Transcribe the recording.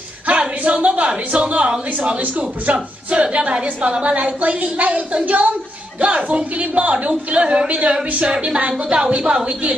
Harrison og Barrison og Alice Alice Cooperson. Södra Bergens Balabalaiko, Lilla Elton John. Garfunkel, Bardunkel og Herbie Derby, Sherby, Mango, Dowie, Bowie.